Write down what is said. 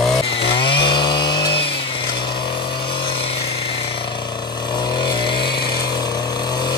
(no speech)